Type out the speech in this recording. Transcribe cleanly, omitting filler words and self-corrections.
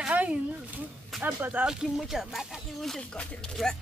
Ay, no. Han pasado aquí muchas vacas y muchos coches.